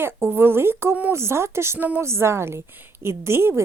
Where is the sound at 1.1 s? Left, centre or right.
Right.